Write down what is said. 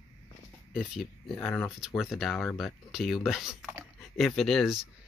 If you, I don't know if it's worth a dollar, but to you, but if it is,